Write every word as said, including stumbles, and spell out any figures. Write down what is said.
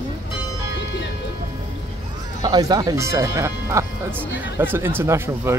Is that how you say it? that's, that's an international version.